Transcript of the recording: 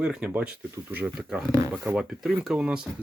Верхня, бачите, тут уже така бокова підтримка у нас.